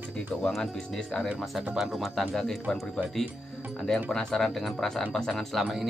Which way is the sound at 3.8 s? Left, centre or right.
Centre.